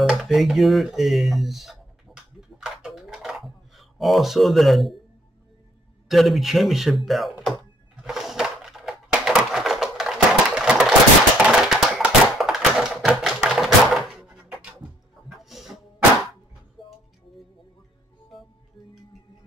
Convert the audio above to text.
Figure is also the WWE Championship belt.